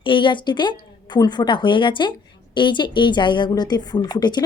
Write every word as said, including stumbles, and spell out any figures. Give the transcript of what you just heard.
এই গাছটিতে ফুল ফোটা হয়ে গেছে। এই যে এই জায়গাগুলোতে ফুল ফুটেছিল।